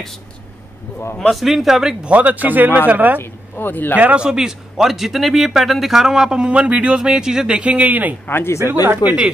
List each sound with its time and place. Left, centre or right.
1.3 s speech: centre
2.0 s speech: right
3.2 s speech: left
3.9 s speech: right
4.2 s speech: centre; by 8.2 s right
8.3 s speech: left
8.6 s speech: right